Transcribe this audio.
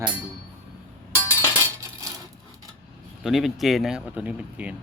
ภาพดู ตัวนี้เป็น gain นะครับตัวนี้เป็น gain.